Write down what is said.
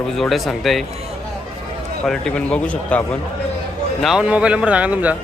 जोडे सांगताय. क्वालिटी पण बघू शकता आपण. नाव आणि मोबाईल नंबर सांगा तुमचा.